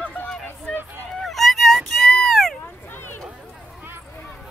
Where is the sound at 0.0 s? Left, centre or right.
Left.